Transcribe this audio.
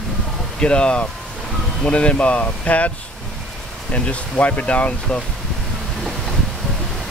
Get one of them pads and just wipe it down and stuff.